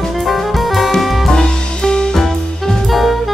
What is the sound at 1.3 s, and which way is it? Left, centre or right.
Music, left.